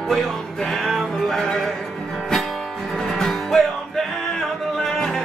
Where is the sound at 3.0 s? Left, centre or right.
Centre.